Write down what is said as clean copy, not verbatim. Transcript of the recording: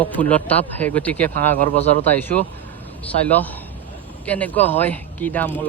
ফুলৰ টাব, সেই গতিকে ভাঙাঘৰ বজাৰত আহিছোঁ। চাই লওঁ কেনেকুৱা হয়, কি দাম।